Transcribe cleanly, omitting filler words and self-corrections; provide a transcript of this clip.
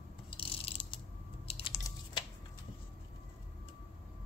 (no speech)